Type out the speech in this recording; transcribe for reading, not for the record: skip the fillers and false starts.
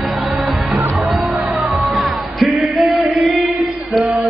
그대 있어.